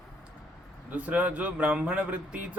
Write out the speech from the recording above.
दुसरं, जो ब्राह्मण वृत्तीचा.